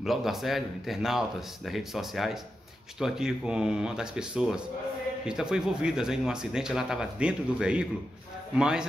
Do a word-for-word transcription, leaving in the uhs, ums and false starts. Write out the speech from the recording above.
Blog do Acélio, internautas das redes sociais, estou aqui com uma das pessoas que foi envolvida aí num acidente. Ela estava dentro do veículo, mas